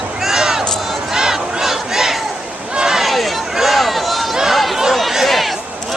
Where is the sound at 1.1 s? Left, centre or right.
Centre.